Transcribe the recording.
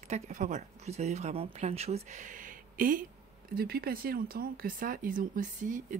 Tac, enfin voilà, vous avez vraiment plein de choses. Et depuis pas si longtemps que ça, ils ont aussi